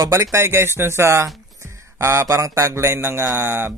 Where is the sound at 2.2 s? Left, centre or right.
Right.